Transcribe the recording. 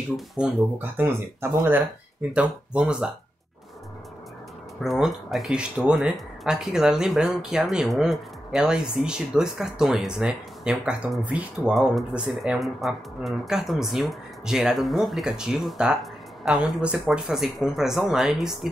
Com um novo cartãozinho, tá bom, galera? Então, vamos lá. Pronto, aqui estou, né? Aqui, galera, lembrando que a Neon, ela existe dois cartões, né? Tem um cartão virtual, onde você é um cartãozinho gerado no aplicativo, tá? Aonde você pode fazer compras online e